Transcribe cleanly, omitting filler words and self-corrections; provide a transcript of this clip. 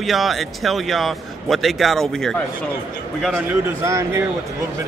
Y'all and tell y'all what they got over here. All right, so we got our new design here with a little bit.